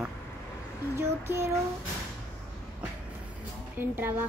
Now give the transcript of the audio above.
Y yo quiero en trabajo.